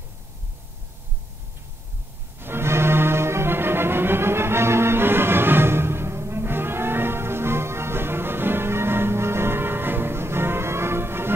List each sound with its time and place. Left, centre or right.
2.4 s music: right